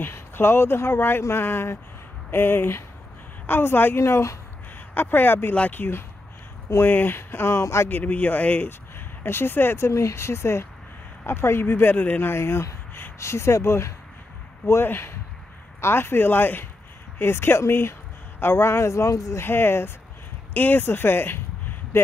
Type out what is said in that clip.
Clothed in her right mind. And I was like, you know, I pray I be like you when I get to be your age. And she said to me, she said, I pray you be better than I am. She said, but what I feel like has kept me around as long as it has is the fact that